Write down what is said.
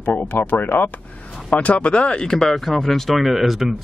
Report will pop right up. On top of that, you can buy with confidence knowing that it has been